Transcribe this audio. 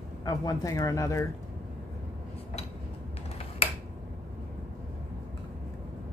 of one thing or another.